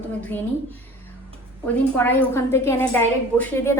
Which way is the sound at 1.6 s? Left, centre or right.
Centre.